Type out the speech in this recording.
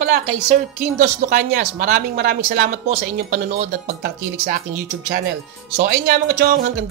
Pala kay Sir Quindos Lucanias, maraming maraming salamat po sa inyong panonood at pagtangkilik sa aking YouTube channel. So ayun nga mga chong, hanggang